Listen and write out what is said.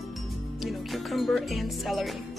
You know, cucumber and celery.